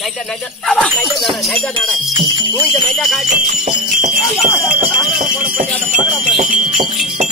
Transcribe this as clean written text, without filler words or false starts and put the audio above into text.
நைட்டா நைட்டா நைட்டா நட, நைட்டா நட. மூஞ்ச நைட்டா காட்டு.